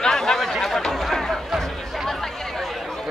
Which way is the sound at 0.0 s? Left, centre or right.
Centre.